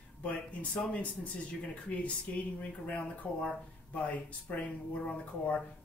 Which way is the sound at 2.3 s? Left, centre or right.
Left.